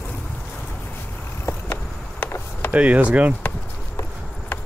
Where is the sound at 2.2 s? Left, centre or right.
Left.